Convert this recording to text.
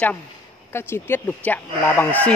Các chi tiết đục chạm là bằng xi.